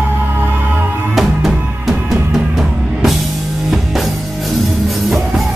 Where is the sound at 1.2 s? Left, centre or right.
Centre.